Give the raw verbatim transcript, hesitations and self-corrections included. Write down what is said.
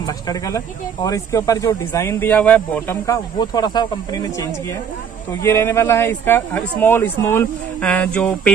Mustard colour, और इसके ऊपर जो डिजाइन दिया हुआ है बॉटम का वो थोड़ा सा कंपनी ने चेंज किया है। तो ये रहने वाला है इसका स्मॉल स्मॉल जो।